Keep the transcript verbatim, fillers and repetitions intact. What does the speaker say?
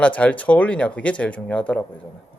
잘 쳐올리냐, 그게 제일 중요하더라고요, 저는.